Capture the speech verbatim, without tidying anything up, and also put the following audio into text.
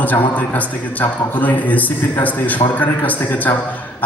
জামাতের কাছ থেকে চাপ, কখনো এনসিপির কাছ থেকে, সরকারের কাছ থেকে চাপ।